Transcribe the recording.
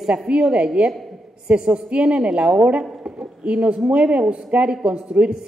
Desafío de ayer se sostiene en el ahora y nos mueve a buscar y construir.